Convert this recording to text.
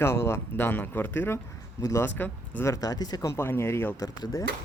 Цікавила дана квартира, будь ласка, звертайтеся, компанія Realtor 3D.